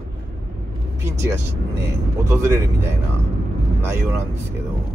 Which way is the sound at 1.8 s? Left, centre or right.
Centre.